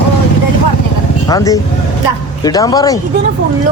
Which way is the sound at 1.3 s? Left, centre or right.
Centre.